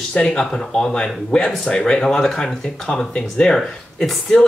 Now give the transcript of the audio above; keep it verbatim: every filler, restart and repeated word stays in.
Setting up an online website, right? And a lot of the kind of th- common things there. It's still